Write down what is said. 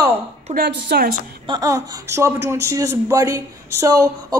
Put down the signs. So up you want to see this, buddy. So,